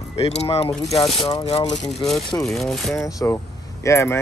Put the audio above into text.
Baby mamas, we got y'all. Y'all looking good too, you know what I'm saying? So, yeah, man.